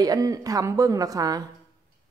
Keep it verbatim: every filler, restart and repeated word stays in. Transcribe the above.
อันทำเบิ่งล่ะค่ะ